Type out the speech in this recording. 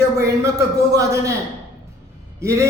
ಒಬ್ಬ ಹೆಣ್ಮಕ್ಳು ಕೂಗು ಅದೇನೆ. ಇಡೀ.